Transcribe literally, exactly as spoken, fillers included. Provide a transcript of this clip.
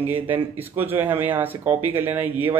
Then इसको जो है हमें यहाँ से कॉपी कर लेना है ये।